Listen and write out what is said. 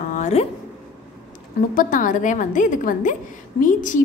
6 36 தான் வந்து இதுக்கு வந்து மீச்சி.